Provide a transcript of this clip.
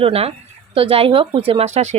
না। তো যাই হোক, কুচে মাছটা।